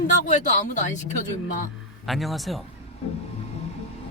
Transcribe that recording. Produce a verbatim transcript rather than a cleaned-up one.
한다고 해도 아무도 안 시켜줘 임마. 안녕하세요.